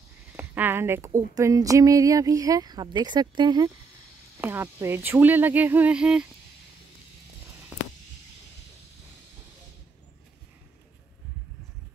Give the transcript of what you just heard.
And एक open gym area भी है, आप देख सकते हैं। यहाँ पे झूले लगे हुए हैं।